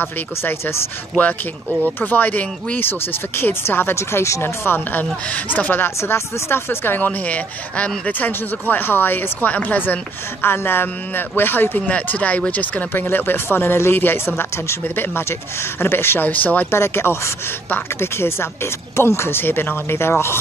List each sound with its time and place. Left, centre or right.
0.0 s speech: left
1.1 s speech: left
3.9 s speech: left
5.9 s speech: left
16.3 s speech: left
16.7 s speech: left